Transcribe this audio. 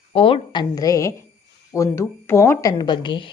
ಓಡ್ ಅಂದರೆ ಒಂದು ಪಾಟನ್ ಬಗ್ಗೆ.